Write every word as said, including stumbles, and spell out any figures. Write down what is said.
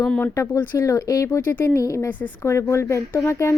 মনটা বলছিল এই বুঝি তিনি মেসেজ করে বলবেন, তোমাকে আমি।